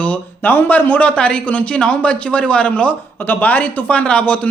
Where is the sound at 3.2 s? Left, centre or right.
Left.